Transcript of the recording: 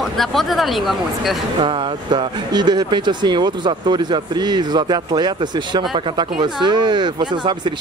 Na ponta da língua a música. Ah, tá. E de repente, assim, outros atores e atrizes, ou até atletas, você chama pra cantar com você? Não? Você sabe se eles